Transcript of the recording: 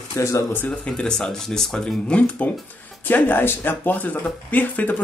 Ter ajudado vocês a ficar interessados nesse quadrinho muito bom, que aliás é a porta de entrada perfeita para